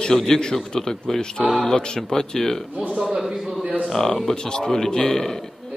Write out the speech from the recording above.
Получил дикшу, кто-то говорит, что Лакшмипати, а большинство людей